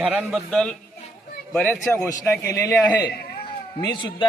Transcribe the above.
घरांबद्दल बऱ्याचशा घोषणा केलेल्या आहे. मी सुद्धा.